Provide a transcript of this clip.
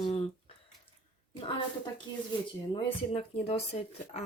No ale to taki jest, wiecie, no jest jednak niedosyt,